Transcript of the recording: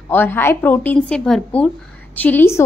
और high protein से भरपूर चिली।